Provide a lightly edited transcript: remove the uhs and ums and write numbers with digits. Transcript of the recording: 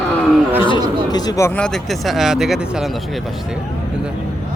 কিছু কিছু বকনাও দেখাতে চালান দর্শক এই পাশ থেকে কিন্তু।